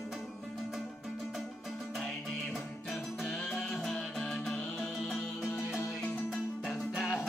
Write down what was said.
عينيهم.